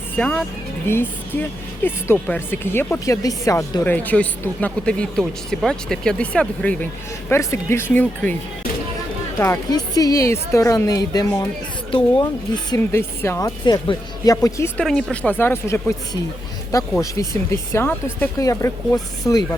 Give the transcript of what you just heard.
50, 200 і 100 персик. Є по 50, до речі, ось тут на кутовій точці. Бачите, 50 гривень. Персик більш мілкий. Так, і з цієї сторони йдемо 180. Це якби я по тій стороні пройшла, зараз уже по цій. Також 80 ось такий абрикос, слива.